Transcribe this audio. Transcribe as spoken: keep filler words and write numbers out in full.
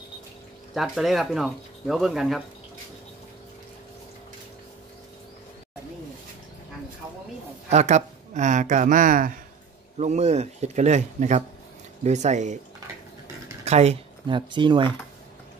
จัดไปเลยครับพี่น้อง เดี๋ยวเบิ่งกันครับ นี่อันเขาว่ามีของ อ่าครับอ่าก็มา ลงมือเฮ็ดกันเลยนะครับ โดยใส่ ไข่นะครับสี่หน่วย